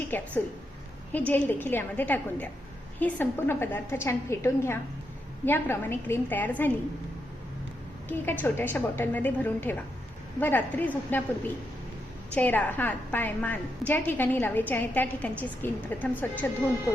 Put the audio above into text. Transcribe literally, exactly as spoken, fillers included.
Capsule हे gel देखील यामध्ये टाकून द्या. हे संपूर्ण पदार्थ छान फेटून घ्या. याप्रमाणे क्रीम तयार झाली की एका छोट्याशा बॉटलमध्ये भरून ठेवा व रात्री झोपण्यापूर्वी चेहरा, हात, पाय, मान ज्या ठिकाणी लावायचे आहे त्या ठिकाणची स्किन प्रथम स्वच्छ धुवून.